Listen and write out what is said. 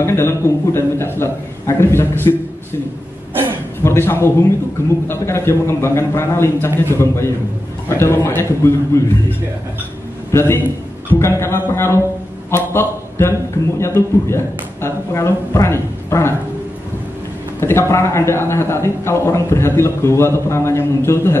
Dalam kungfu dan pencak silat, akhirnya bisa gesit sini. Seperti Sammo Hung itu gemuk, tapi karena dia mengembangkan prana, lincahnya jabang bayi. Padahal lemaknya gembul-gembul. Berarti bukan karena pengaruh otot dan gemuknya tubuh ya, tapi pengaruh prana. Ketika prana Anda hati-hati, kalau orang berhati legowo atau prananya muncul itu.